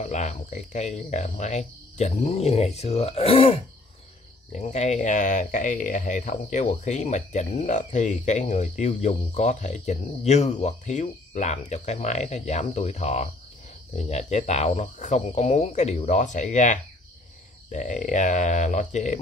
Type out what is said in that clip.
Là một cái máy chỉnh như ngày xưa. Những cái hệ thống chế hòa khí mà chỉnh đó, thì cái người tiêu dùng có thể chỉnh dư hoặc thiếu, làm cho cái máy nó giảm tuổi thọ. Thì nhà chế tạo nó không có muốn cái điều đó xảy ra, để nó chế.